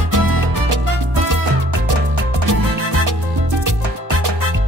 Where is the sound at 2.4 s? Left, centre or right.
Right.